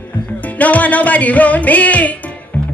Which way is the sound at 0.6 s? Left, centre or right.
Left.